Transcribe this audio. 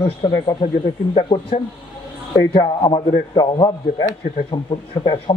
অনুষ্ঠানের কথা যেটা চিন্তা করছেন, এইটা আমাদের একটা অভাব যেটা, সেটা।